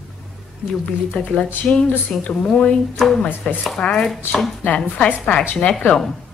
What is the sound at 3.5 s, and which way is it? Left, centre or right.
Speech, left.